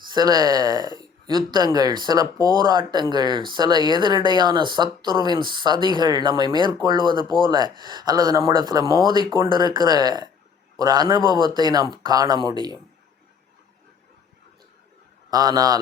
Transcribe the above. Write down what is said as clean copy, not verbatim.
சில யுத்தங்கள், சில போராட்டங்கள், சில எதிரடையான சத்துருவின் சதிகள் நம்மை மேற்கொள்வது போல அல்லது நம்மிடத்தில் மோதிக்கொண்டிருக்கிற ஒரு அனுபவத்தை நாம் காண முடியும். ஆனால்